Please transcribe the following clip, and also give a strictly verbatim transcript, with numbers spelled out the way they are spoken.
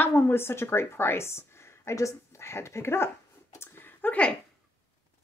That one was such a great price. I just had to pick it up. Okay.